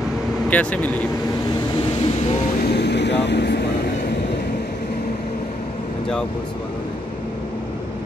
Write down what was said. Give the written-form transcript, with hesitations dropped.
कैसे मिली? वो ये पंजाब पुलिस वालों ने, पंजाब पुलिस वालों ने।